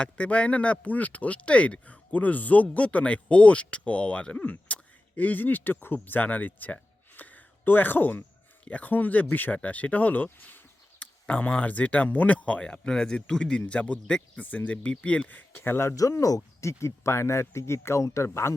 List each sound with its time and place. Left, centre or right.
0.0 s speech: left
7.2 s a sound: left
8.6 s speech: left
15.4 s speech: left